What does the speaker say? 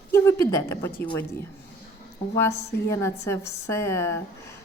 І ви підете по тій воді. У вас є на це все.